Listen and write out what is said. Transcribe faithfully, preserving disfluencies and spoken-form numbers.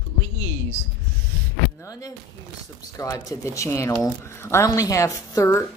Please. None of you subscribe to the channel. I only have thirteen.